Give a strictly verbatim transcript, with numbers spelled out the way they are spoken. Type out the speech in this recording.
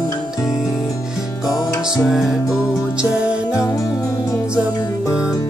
Thì có xòe ô che nắng dâm mát.